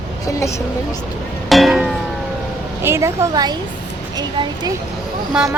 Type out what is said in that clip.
সুন্দর সুন্দর মিষ্টি। এই দেখো গাইস, এই গাড়িতে মামা।